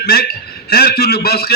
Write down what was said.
Etmek, her türlü baskı.